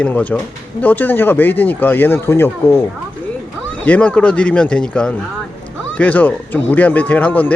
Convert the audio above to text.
거죠. 근데 어쨌든 제가 메이드니까 얘는 돈이 없고 얘만 끌어들이면 되니까 그래서 좀 무리한 베팅을 한 건데.